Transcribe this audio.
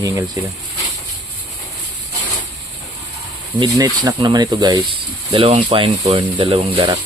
Hingal sila. Midnight snack naman ito guys. Dalawang pine corn, dalawang darak.